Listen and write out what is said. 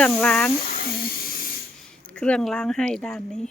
รื่องล้าง เครื่องล้างให้ด้านนี้